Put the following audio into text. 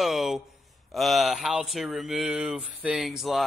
How to remove things like